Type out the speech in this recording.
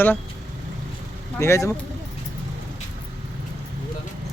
चला, निघायचं मग.